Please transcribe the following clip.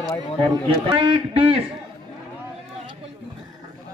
और 20।